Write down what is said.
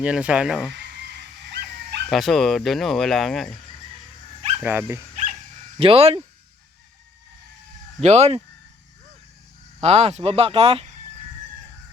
Yan lang sana oh. Kaso doon oh, wala nga eh. Grabe. John! John! Ah, sa baba ka?